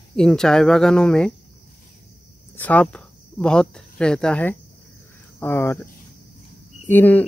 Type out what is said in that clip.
इन चाय बागानों में सांप बहुत रहता है और इन।